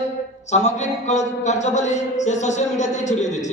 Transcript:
সামগ্রিক কার্যাবলী সে সোশ্যাল মিডিয়াতেই ছড়িয়ে দিচ্ছে।